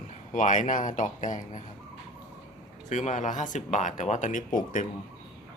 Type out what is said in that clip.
หวายนาดอกแดงนะครับ ซื้อมา150 บาท แต่ว่าตอนนี้ปลูกเต็ม